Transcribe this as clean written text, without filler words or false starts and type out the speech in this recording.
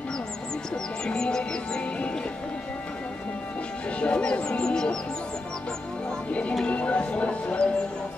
Chvíli svých už přišel měsíc, jediný.